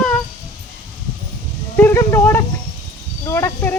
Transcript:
ತಿರ್ಗ ನೋಡಕ್ ನೋಡಕ್ ಬೇರೆ.